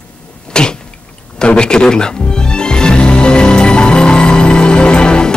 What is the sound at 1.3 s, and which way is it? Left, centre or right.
Music, left.